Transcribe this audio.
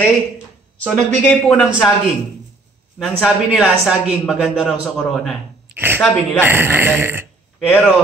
Okay? So, nagbigay po ng saging. Nang sabi nila, saging maganda raw sa corona. Sabi nila. Okay? Pero,